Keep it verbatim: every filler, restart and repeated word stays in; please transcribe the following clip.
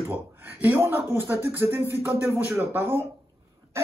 Toi. Et on a constaté que certaines filles, quand elles vont chez leurs parents,